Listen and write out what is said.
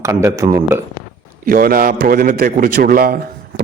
കണ്ടെത്തുന്നുണ്ട്. യോനാ പ്രവചനത്തെക്കുറിച്ചുള്ള